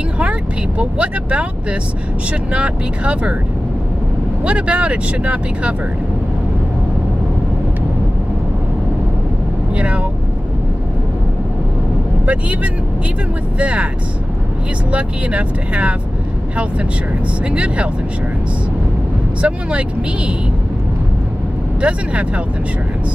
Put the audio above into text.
Heart, people. What about this should not be covered? What about it should not be covered? You know? But even with that, he's lucky enough to have health insurance, and good health insurance. Someone like me doesn't have health insurance.